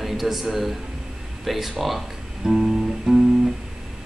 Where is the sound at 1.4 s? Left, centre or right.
Centre.